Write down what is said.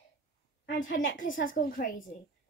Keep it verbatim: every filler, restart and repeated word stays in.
And her necklace has gone crazy.